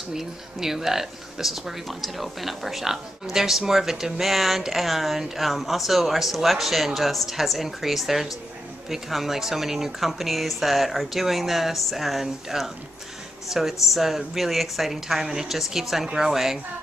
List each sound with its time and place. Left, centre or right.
0.1 s speech: centre